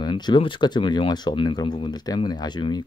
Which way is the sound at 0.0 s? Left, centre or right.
Centre.